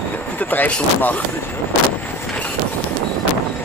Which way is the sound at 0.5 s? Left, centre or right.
Left.